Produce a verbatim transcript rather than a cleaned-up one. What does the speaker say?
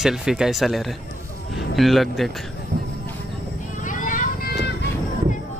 Selfie कैसा ले रहे इन लोग देख।